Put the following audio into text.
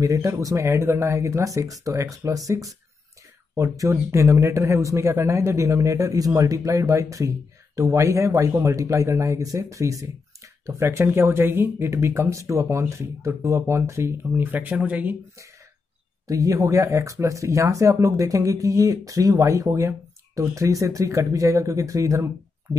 Numerator उसमें add करना है कितना, 6, तो x plus 6। और जो डिनोमिनेटर है उसमें क्या करना है, the denominator is multiplied by 3, तो y है, y को मल्टीप्लाई करना है किससे, 3 से। तो फ्रैक्शन क्या हो जाएगी, it becomes 2/3, तो 2/3 अपनी फ्रैक्शन हो जाएगी। तो ये हो गया x plus 3। यहाँ से आप लोग देखेंगे कि ये 3y हो गया, तो 3 से 3 कट भी जाएगा क्योंकि 3 इधर।